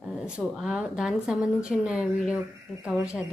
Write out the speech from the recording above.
So దానికి సంబంధించిన video cover చేద్దాం.